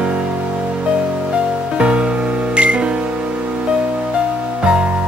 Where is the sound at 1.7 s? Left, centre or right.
Right.